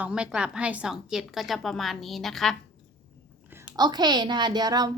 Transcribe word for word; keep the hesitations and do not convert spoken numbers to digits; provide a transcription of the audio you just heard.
ไม่กลับให้ สองเจ็ด ก็จะประมาณนี้นะคะ โอเคนะคะ เดี๋ยวเรา